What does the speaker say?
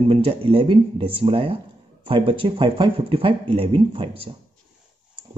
1 जा 11, डेसिमल आया, 5 बचे 5 5 55, 11 5 जा।